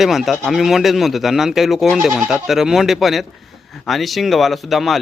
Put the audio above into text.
म्हणतात, आम्ही मोंडेच म्हणतो त्यांना आणि काही लोक ओंडे म्हणतात. तर मोंडे पण आहेत आणि शिंगवाला सुद्धा माल.